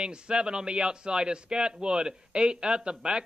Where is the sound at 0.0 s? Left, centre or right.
Right.